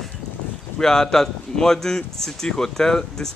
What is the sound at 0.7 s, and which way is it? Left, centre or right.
A man's voice, centre.